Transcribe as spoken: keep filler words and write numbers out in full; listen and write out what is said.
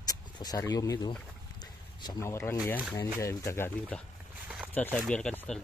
Fusarium itu sama wereng ya. Nah ini saya udah ganti, udah saya, saya biarkan sekitar.